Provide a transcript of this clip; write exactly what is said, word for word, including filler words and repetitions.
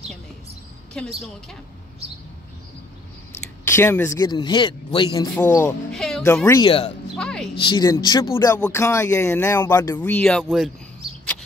Kim is. Kim is doing Kim. Kim is getting hit waiting for the Hell yeah. re-up. Right. She done tripled up with Kanye and now I'm about to re-up with.